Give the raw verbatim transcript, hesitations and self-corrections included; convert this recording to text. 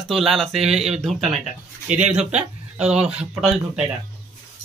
ତ ଲାଲ ଆସେ। ଏବେ ଧୂପଟା ନା ଏଇଟା, ଏରିଆ ବି ଧୂପଟା ଆଉ ତମର ପଟାସ ଧୂପଟା ଏଇଟା।